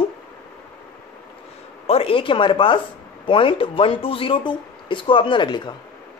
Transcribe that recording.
और एक है हमारे पास 0.1202, इसको आपने अलग लिखा।